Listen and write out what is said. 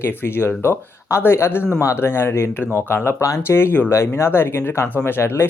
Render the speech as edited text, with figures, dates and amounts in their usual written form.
FVGകളുണ്ടോ അതിൽ നിന്ന് മാത്രമേ ഞാനൊരു എൻട്രി നോക്കാനുള്ള പ്ലാൻ ചെയ്യുകയുള്ളൂ. I mean അതായിരിക്കും എന്റെ ഒരു കൺഫർമേഷൻ ആയിട്ടുള്ള.